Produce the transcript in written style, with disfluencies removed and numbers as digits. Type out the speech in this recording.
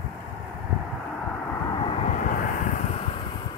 (no speech)